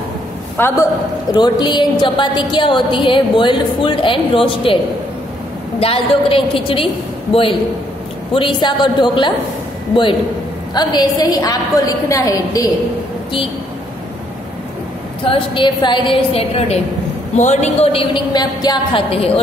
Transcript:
अब रोटली एंड चपाती क्या होती है? Boiled food and roasted. Dal dhokla and khichdi boiled, पूरी साग और ढोकला बॉइल्ड। अब वैसे ही आपको लिखना है डे कि Thursday, Friday, Saturday morning और इवनिंग में आप क्या खाते हैं। और